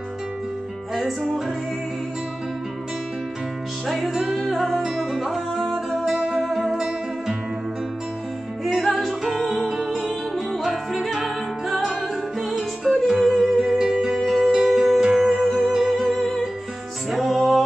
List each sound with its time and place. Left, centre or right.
0.9 s music: centre
3.8 s music: centre
6.1 s music: right
6.4 s music: centre
8.6 s music: centre
13.6 s music: centre
14.1 s music: centre